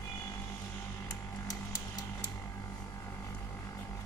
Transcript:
(no speech)